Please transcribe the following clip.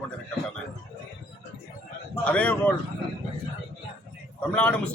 கொண்டிருக்கின்றன. அதேபோல் தமிழ்நாடு.